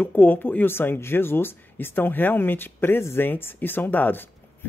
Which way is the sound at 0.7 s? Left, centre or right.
Left.